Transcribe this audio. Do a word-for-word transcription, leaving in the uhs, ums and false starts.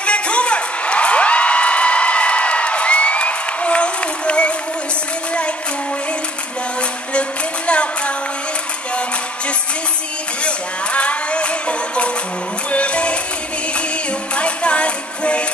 Vancouver! Whoa, whistling like the wind blows, looking out my window just to see the shine. Maybe you might call it crazy.